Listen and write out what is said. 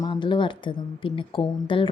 മാന്തൾ വറുത്തതും പിന്നെ കൂന്തൽ.